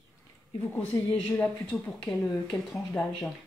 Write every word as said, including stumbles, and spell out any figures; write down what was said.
Et vous conseillez ce jeu-là plutôt pour quelle, quelle tranche d'âge?